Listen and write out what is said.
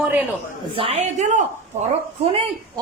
এলো, জায়েদ এলো, পরক্ষণেই।